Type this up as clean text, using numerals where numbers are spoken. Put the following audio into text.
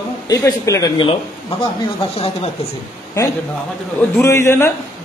এই পাশে প্লেট আন গেল। বাবা, আমি ওই পাশে খাইতে পারতেছি। হ্যাঁ, ও দূর হয়ে যায় না।